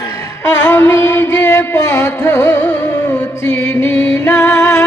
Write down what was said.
আমি যে পথ চিনি না।